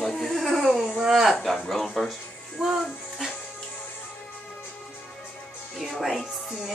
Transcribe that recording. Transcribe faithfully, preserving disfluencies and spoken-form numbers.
Like this? Ew. Got grill them first? Well, you're like